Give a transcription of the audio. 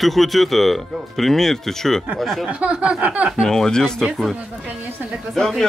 Ты хоть это, примерь, ты чё? Молодец такой. Нужно, конечно, для красоты.